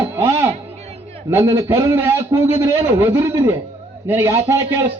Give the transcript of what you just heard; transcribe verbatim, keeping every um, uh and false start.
ಹಾ. ನನ್ನನ್ನು ಕರೆದ್ರೆ ಯಾಕೆ ಕೂಗಿದ್ರಿ, ಏನು ಒದರಿದ್ರಿ? ನಿನಗೆ ಯಾವ ತರ ಕೇಳಿಸ್ತು?